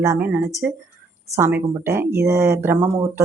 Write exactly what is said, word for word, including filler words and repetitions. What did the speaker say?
எல்லாமே நினச்சி சாமி கும்பிட்டேன். இதை பிரம்ம முகூர்த்த.